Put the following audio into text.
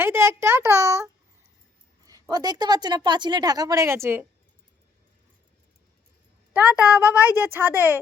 এই দেখ টাটা। ও দেখতে পাচ্ছে না, পাঁচিলে ঢাকা পড়ে গেছে। টাটা বাবা, এই যে ছাদে।